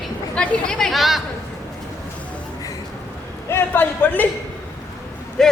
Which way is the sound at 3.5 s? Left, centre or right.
Left.